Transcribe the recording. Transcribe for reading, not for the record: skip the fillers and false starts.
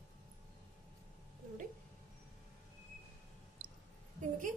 ನೋಡಿ, ನಿಮಗೆ.